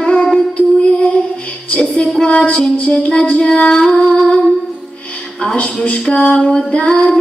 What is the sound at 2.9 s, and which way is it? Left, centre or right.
Music, centre.